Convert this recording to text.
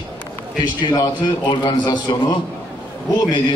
Teşkilatı, organizasyonu bu medeniyet.